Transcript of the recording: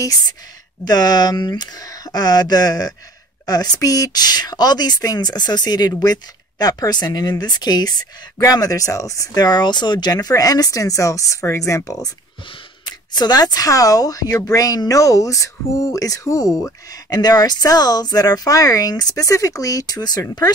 The speech, all these things associated with that person. And in this case, grandmother cells. There are also Jennifer Aniston cells, for example. So that's how your brain knows who is who. And there are cells that are firing specifically to a certain person.